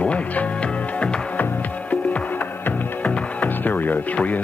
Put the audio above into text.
Stereo 3.